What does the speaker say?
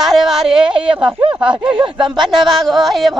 వారే సంపన్న బాగో.